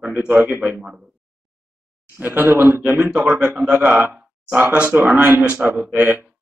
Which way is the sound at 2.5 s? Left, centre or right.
Right.